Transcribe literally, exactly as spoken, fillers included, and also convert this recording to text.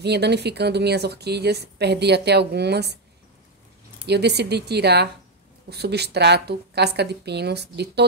Vinha danificando minhas orquídeas, perdi até algumas. E eu decidi tirar o substrato casca de pinus de todo.